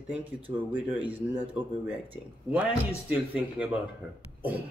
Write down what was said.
Thank you to a waiter is not overreacting. Why are you still thinking about her? Oh.